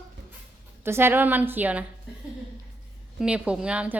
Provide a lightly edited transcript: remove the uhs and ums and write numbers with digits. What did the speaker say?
ตัวใส่แล้วมันเขียวนะ นี่ผมงามแท้.